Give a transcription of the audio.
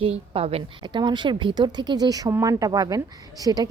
পাবেন। একটা মানুষের ভিতর থেকে যেই সম্মানটা পাবেন সেটা।